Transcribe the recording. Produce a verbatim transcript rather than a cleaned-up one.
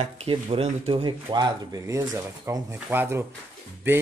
Quebrando o teu requadro, beleza? Vai ficar um requadro bem